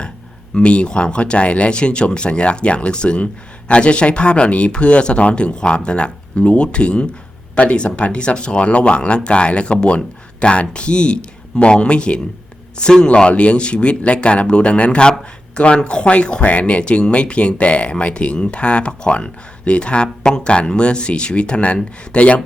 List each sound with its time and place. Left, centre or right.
0.5 s speech: left